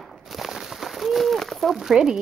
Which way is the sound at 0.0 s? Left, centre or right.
Centre.